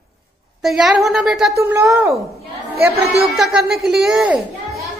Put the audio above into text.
तैयार हो ना बेटा तुम लोग ये प्रतियोगिता करने के लिए?